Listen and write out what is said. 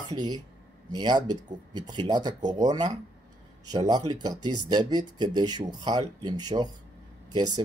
לי מיד בתחילת הקורונה, שלח לי כרטיס דביט כדי שאוכל למשוך כסף.